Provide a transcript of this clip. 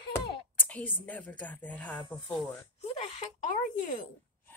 Heck? He's never got that high before. Who the heck are you?